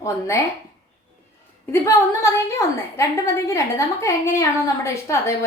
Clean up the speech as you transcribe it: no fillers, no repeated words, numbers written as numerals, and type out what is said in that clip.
1. ഇതിപ്പോൾ 1 മതിയെങ്കിൽ 1, 2 മതിയെങ്കിൽ 2. നമുക്ക് എങ്ങനെയാണോ നമ്മുടെ ഇഷ്ടം അതേപോലെ.